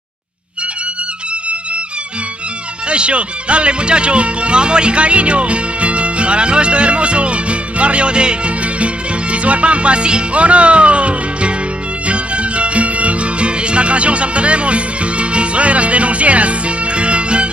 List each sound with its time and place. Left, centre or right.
2.9 s speech: right
12.1 s music: right